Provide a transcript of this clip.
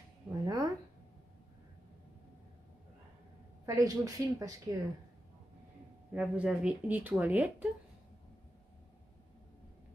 Voilà. Fallait que je vous le filme parce que là, vous avez les toilettes.